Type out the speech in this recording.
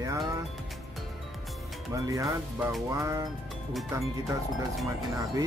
Saya melihat bahwa hutan kita sudah semakin habis.